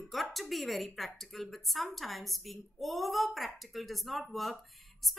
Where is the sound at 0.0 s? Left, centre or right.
Centre.